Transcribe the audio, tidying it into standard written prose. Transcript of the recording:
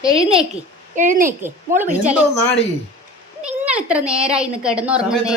എഴുന്നേക്ക് എഴുന്നേക്ക്, മോള് വിളിച്ചാലേ. എന്തോ നാടി? നിങ്ങൾ ഇത്ര നേരായി ഇന്ന് കിടന്നുറങ്ങുന്നേ.